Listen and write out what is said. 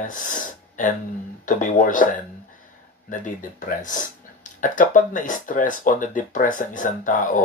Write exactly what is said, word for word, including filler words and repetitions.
And to be worsened, nadidepress. At kapag na-stress o na-depress ang isang tao,